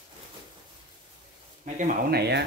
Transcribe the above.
Mấy cái mẫu này á.